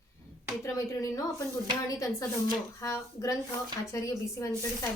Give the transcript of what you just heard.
मित्रमैत्रिणींनो, आपण बुद्ध आणि त्यांचा धम्म हा ग्रंथ आचार्य BC Wankhede साहेब.